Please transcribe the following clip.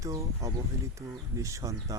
অবহেলিত নিঃসন্তান।